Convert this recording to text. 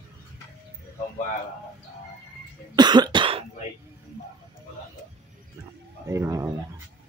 Hôm qua là Đây là.